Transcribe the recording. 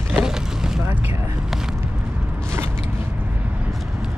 Oh, vodka.